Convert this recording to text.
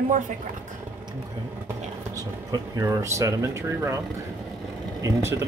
Metamorphic rock. Okay. Yeah. So put your sedimentary rock into the